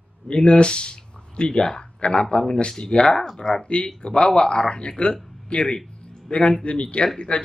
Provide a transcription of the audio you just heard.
Minus 3. Kenapa minus 3? Berarti ke bawah arahnya ke kiri. Dengan demikian kita